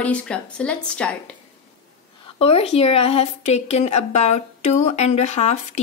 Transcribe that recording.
Body scrub. So let's start. Over here I have taken about 2.5